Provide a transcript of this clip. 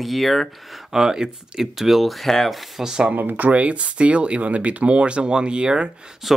Year. It will have some upgrades still, even a bit more than 1 year. So.